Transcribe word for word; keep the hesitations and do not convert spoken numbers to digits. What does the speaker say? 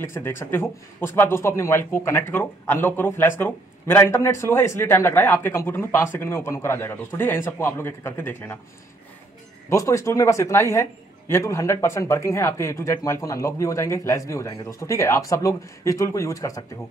Click से देख सकते हो। उसके बाद दोस्तों अपने मोबाइल को कनेक्ट करो, अनलॉक करो, फ्लैश करो। मेरा इंटरनेट स्लो है इसलिए टाइम लग रहा है, आपके कंप्यूटर में पांच सेकंड में ओपन होकर आ जाएगा दोस्तों, ठीक है। इन सबको आप लोग एक एक करके देख लेना। दोस्तों इस टूल में बस इतना ही है। ये tool hundred percent working है, आपके A to Z mobile phone unlock भी हो जाएंगे, फ्लैश भी हो जाएंगे दोस्तों, ठीक है। आप सब लोग इस टूल को यूज कर सकते हो।